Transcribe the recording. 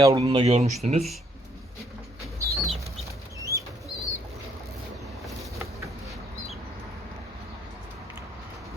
Yavruluğunda görmüştünüz.